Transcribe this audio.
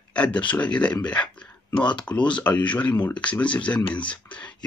أدى بصورة جيدة امبارح. نقط clothes are usually more expensive than men's.